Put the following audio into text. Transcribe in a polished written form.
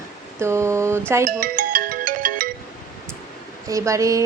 তো যাই হোক, এবারে।